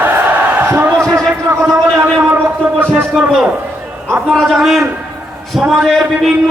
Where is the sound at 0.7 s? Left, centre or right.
Right.